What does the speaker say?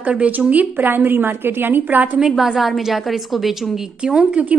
बेचूंगी? Primary market यानी प्राथमिक बाजार में जाकर इसको बेचूंगी। क्यों? क्योंकि